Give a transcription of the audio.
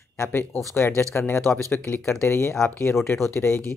यहाँ पे उसको एडजस्ट करने का, तो आप इस पर क्लिक करते रहिए, आपकी ये रोटेट होती रहेगी।